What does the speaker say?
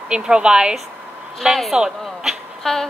Improvise เล่นสด ถ้า